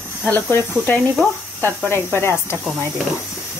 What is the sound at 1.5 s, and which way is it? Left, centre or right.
A woman's voice, left.